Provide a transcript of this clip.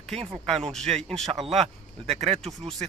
كاين في القانون الجاي ان شاء الله. ال decreto flussi.